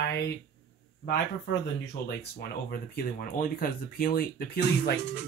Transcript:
But I prefer the Neutral Lakes one over the Peely one, only because the Peely is like